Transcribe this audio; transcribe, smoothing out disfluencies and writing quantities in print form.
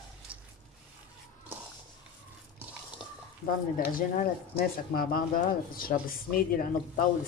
ضلني بعجنها لتتماسك مع بعضها، لتشرب السميدة لأنه بتطول.